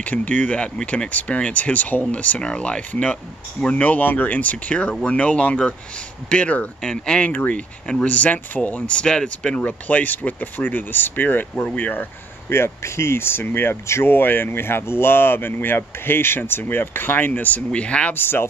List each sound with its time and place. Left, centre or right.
0.0 s speech: left
6.8 s speech: centre
7.2 s speech: left
8.9 s speech: centre
9.7 s speech: left
12.4 s speech: left
17.6 s speech: left
18.1 s speech: left